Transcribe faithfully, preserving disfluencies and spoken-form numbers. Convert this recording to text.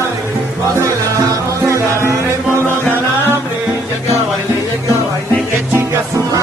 Vamos a bailar, vamos a bailar el mono de alambre, ya que baile, ya que baile, que chinga su madre.